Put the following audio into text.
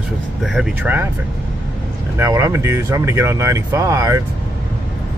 With the heavy traffic. And now what I'm going to do is I'm going to get on 95.